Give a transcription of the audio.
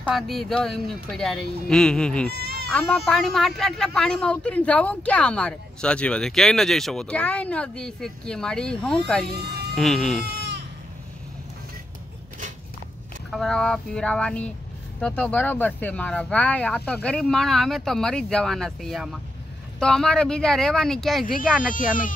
પાંદી જો એમની પડ્યા રહી. હમ હમ હમ આમાં પાણીમાં આટલા આટલા પાણીમાં ઉતરીને જવું ક્યાં અમારે? સાચી વાત છે, ક્યાંય ન જઈ શકો તમે. ક્યાંય ન જઈ શકીએ મારી, શું કરીએ? હમ હમ ખવડાવવા પીવડાવવાની તો બરોબર છે મારા ભાઈ. આ તો ગરીબ માણસ, અમે તો મરી જ જવાના છીએ આમાં. તો અમારે બીજા રહેવાની ક્યાંય જગ્યા નથી. અમે.